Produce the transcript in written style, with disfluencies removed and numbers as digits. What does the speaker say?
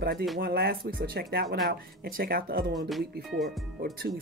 But I did one last week, so check that one out and check out the other one the week before or 2 weeks.